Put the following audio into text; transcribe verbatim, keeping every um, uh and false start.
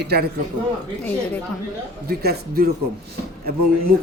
এটা আরেক রকম। এই যে দেখুন, দুই কাজ দুই রকম এবং মুখ।